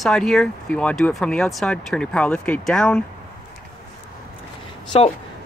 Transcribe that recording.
Side here, if you want to do it from the outside, turn your power liftgate down. So